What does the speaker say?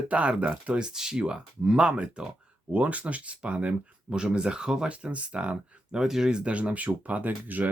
Petarda, to jest siła. Mamy to. Łączność z Panem, możemy zachować ten stan, nawet jeżeli zdarzy nam się upadek, grzech.